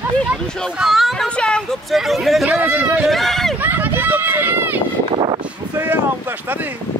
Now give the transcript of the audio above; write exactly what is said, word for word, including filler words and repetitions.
Dopředu, běž dopředu, běž dopředu. Co je aut až tady?